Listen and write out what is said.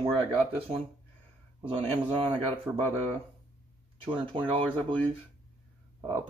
Where I got this one was on Amazon. I got it for about $220, I believe. I'll